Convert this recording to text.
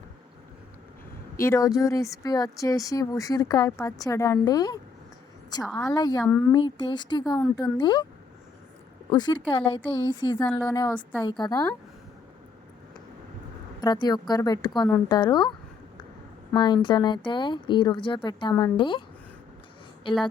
ఈరోజు రెసిపీ వచ్చేసి ఉసిరికాయ పచ్చడి అండి. చాలా యమ్మీ టేస్టీగా ఉంటుంది. ఉసిరికాయలు అయితే ఈ సీజన్లోనే వస్తాయి కదా, ప్రతి ఒక్కరు పెట్టుకొని ఉంటారు. మా ఇంట్లోనైతే ఈరోజే పెట్టామండి. ఇలా.